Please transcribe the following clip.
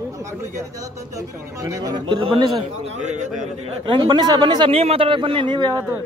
ಬನ್ನಿ ಸರ್, ಬನ್ನಿ ಸರ್, ಬನ್ನಿ ಸರ್, ನೀವು ಮಾತಾಡ್ಬೇಕು ಬನ್ನಿ, ನೀವು ಯಾವತ್ತು.